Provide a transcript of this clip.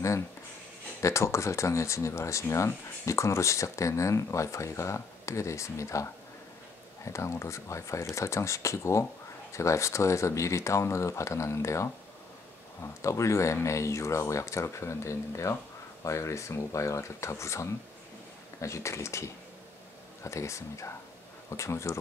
네트워크 설정에 진입을 하시면 니콘으로 시작되는 와이파이가 뜨게 되어 있습니다. 해당으로 와이파이를 설정시키고 제가 앱스토어에서 미리 다운로드 받아놨는데요. WMAU라고 약자로 표현되어 있는데요. Wireless Mobile Adapter 무선 유틸리티가 되겠습니다. 기본적으로.